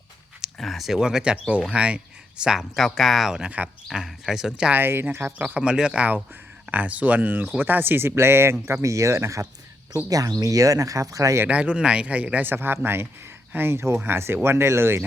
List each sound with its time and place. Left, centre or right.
0.4 s speech: centre
2.7 s speech: centre
4.7 s speech: right
5.5 s speech: centre; by 9.5 s right
10.1 s speech: right
11.4 s speech: centre
12.5 s speech: right